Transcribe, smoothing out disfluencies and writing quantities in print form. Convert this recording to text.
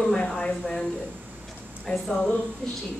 Where my eyes landed, I saw a little fishy.